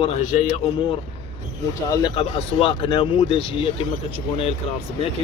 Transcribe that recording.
راه جاية أمور متعلقه باسواق نموذجيه كما كتشوفوا هنايا الكرارس ما.